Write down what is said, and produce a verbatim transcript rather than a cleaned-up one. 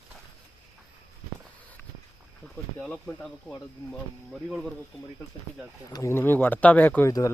ಸ್ವಲ್ಪ ಡೆವಲಪ್ಮೆಂಟ್ ಆಗಬೇಕು, ಮರಿಗಳು ಬರಬೇಕು, ಮರಿಗಳ ಸಂಖ್ಯೆ ಜಾಸ್ತಿ. ಈಗ ನಿಮಗೆ ಹೊಡ್ತಾ ಬೇಕು ಇದು.